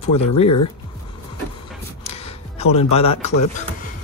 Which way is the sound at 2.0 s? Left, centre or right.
Centre.